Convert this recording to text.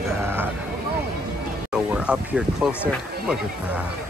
That. So we're up here closer. Look at that.